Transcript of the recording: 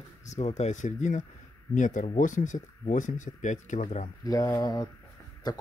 Золотая середина, 1,80 м, 85 килограмм. Для